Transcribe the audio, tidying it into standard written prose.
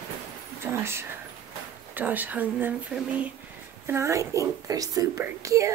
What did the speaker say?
Josh hung them for me, and I think they're super cute.